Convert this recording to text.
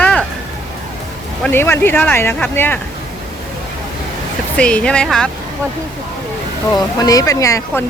วันนี้วันที่เท่าไหร่นะครับเนี่ย14ใช่ไหมครับ วันที่14 โอ้วันนี้เป็นไงคน